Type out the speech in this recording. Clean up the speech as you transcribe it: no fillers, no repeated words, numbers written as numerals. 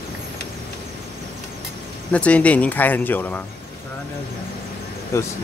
那这间店已经开很久了吗？ 60。